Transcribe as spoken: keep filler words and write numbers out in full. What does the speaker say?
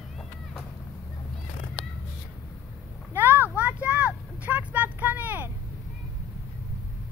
No, watch out! The truck's about to come in.